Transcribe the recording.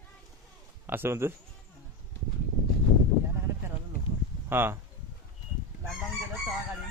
असं म्हणतो. या फिरायला लोक. हां. लांब लांब गेलं तेव्हा गाडी.